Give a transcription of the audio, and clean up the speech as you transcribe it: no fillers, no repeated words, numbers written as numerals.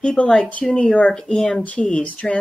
People like two New York EMTs.